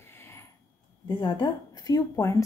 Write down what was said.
These are the few points.